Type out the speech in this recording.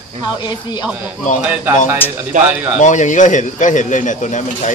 เอา AC ออกบวกลบ มอง ให้อาจารย์ชัยอธิบายดีกว่า มองอย่างนี้ก็เห็นเลยเนี่ยตัวนั้นมันใช้